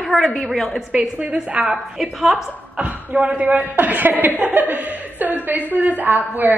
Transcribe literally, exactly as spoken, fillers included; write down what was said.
Heard of BeReal. It's basically this app. It pops, oh, you wanna do it? Okay. So it's basically this app where